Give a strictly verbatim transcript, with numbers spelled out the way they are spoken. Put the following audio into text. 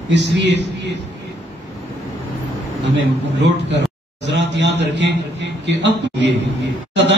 इसलिए हमें लौट कर हज़रात याद रखें कि अब ये।